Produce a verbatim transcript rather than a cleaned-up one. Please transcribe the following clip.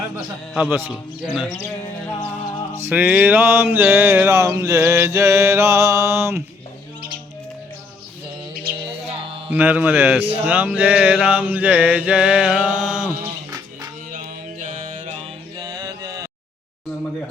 हा, बसलो. श्रीराम जय राम जय जय राम. नर्मदे राम जय राम जय जय राम. नर्मदे.